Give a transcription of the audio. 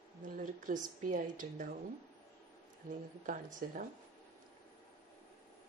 നല്ലൊരു ക്രിസ്പി ആയിട്ടുണ്ടാവും. നിങ്ങൾക്ക് കാണിച്ചു തരാം.